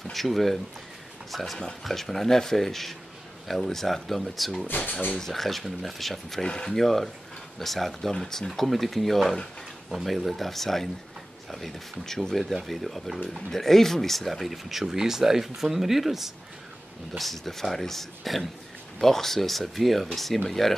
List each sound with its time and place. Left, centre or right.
0.0 s speech: centre
4.6 s speech: left
5.1 s speech: centre
6.4 s speech: centre
12.0 s speech: centre